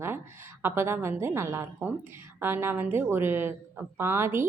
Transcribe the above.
அப்போ தான் வந்து நல்லாயிருக்கும். நான் வந்து ஒரு பாதி.